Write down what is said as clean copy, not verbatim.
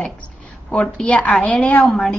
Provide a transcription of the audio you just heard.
Por vía aérea o